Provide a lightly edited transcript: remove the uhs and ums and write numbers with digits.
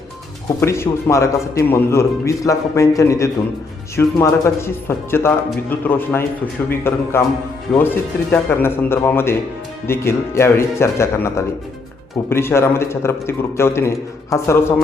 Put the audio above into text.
हुपरी शिवस्मारकासाठी मंजूर 20 लाख रुपयांच्या निधीतून शिवस्मारकाची स्वच्छता, विद्युत रोषणाई, सुशोभीकरण काम व्यवस्थितरित्या करण्यासंदर्भामध्ये देखील यावेळी चर्चा करण्यात आली. हुपरी शहरामध्ये छत्रपती ग्रुपच्या वतीने हा सर्वसामान्य.